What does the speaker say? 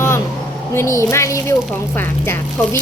อง มื้อนี้มารีวิวของฝากจากพ่อวี